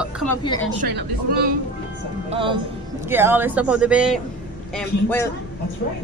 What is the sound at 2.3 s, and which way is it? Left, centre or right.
Speech, centre.